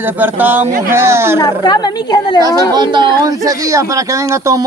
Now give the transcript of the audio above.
Despertá, mujer. La cama, mi que Hace falta 11 días para que venga tu amor.